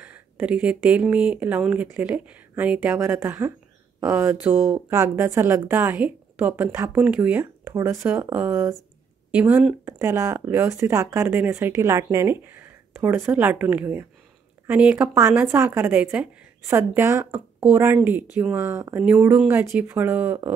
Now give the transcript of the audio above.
तर इथे तेल मी लावून घेतलेले आणि त्यावर आता हा जो कागदाचा लगदा आहे तो आपण थापून घेऊया. थोडंसं इव्हन त्याला व्यवस्थित आकार देण्यासाठी लाटण्याने थोडंसं लाटून घेऊया आणि एका पानाचा आकार द्यायचा आहे. सध्या कोरांडी किंवा निवडुंगाची फळं.